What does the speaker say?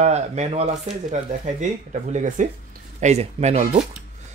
Manual আছে, যেটা দেখাই দিই, এটা ভুলে গেছি। এই যে ম্যানুয়াল বুক।